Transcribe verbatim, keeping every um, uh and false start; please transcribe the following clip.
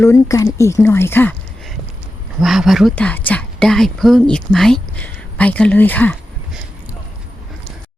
ลุ้นกันอีกหน่อยค่ะ ว่าวรุตาจะได้เพิ่มอีกไหม ไปกันเลยค่ะ